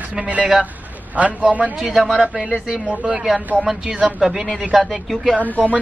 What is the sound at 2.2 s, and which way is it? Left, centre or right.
Speech, right.